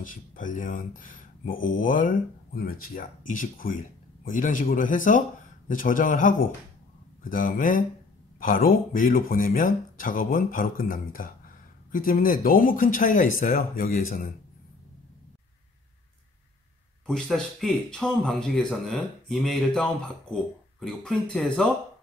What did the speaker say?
18년 뭐 5월 오늘 며칠이야? 29일 뭐 이런 식으로 해서 저장을 하고 그 다음에 바로 메일로 보내면 작업은 바로 끝납니다. 그렇기 때문에 너무 큰 차이가 있어요. 여기에서는. 보시다시피 처음 방식에서는 이메일을 다운받고 그리고 프린트해서.